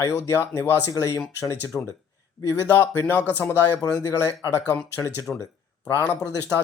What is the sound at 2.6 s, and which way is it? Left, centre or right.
Speech, left.